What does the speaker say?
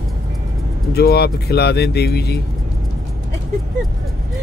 जो आप खिला दें देवी जी।